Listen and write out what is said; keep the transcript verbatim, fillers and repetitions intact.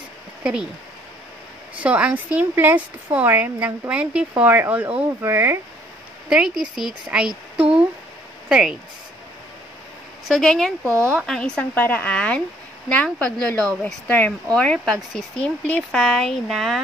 three. So, ang simplest form ng twenty-four all over thirty-six ay two thirds. So, ganyan po ang isang paraan ng paglo-lowest term or pagsisimplify ng